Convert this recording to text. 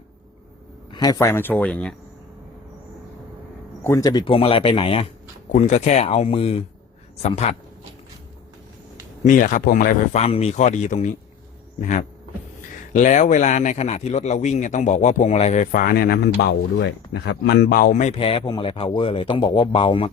ให้ไฟมันโชว์อย่างเงี้ย คุณจะบิดพวงมาลัยไปไหนอ่ะ คุณก็แค่เอามือสัมผัส นี่แหละครับพวงมาลัยไฟฟ้ามันมีข้อดีตรงนี้นะครับ แล้วเวลาในขณะที่รถเราวิ่งเนี่ยต้องบอกว่าพวงมาลัยไฟฟ้าเนี่ยนะมันเบาด้วยนะครับ มันเบาไม่แพ้พวงมาลัย power เลยต้องบอกว่าเบา